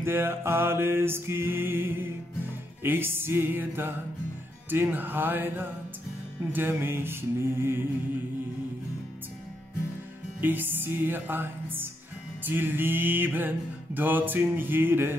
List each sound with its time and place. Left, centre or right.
0.0 s music: right
10.4 s music: right